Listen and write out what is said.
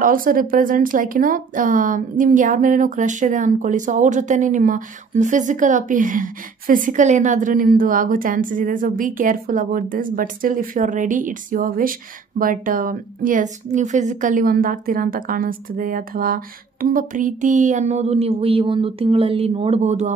Also represents like ನಿಮ್ಗೆ ಯಾರ ಮೇಲೇನೋ crush ಇದೆ ಅಂದ್ಕೊಳ್ಳಿ. ಸೊ ಅವ್ರ ಜೊತೆನೇ ನಿಮ್ಮ ಒಂದು ಫಿಸಿಕಲ್ ಏನಾದರೂ ನಿಮ್ಮದು ಆಗೋ ಚಾನ್ಸಸ್ ಇದೆ. So be careful about this. But still, if you are ready, it's your wish. But yes, ನೀವು ಫಿಸಿಕಲಿ ಒಂದಾಗ್ತೀರಾ ಅಂತ ಕಾಣಿಸ್ತದೆ, ಅಥವಾ ತುಂಬ ಪ್ರೀತಿ ಅನ್ನೋದು ನೀವು ಈ ಒಂದು ತಿಂಗಳಲ್ಲಿ ನೋಡ್ಬೋದು.